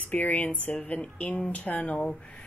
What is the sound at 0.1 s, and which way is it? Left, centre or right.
A woman's voice, left.